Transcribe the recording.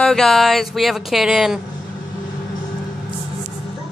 Hello guys, we have a kitten.